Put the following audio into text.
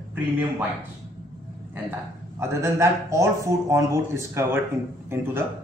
Premium wines and that. Other than that, all food on board is covered into the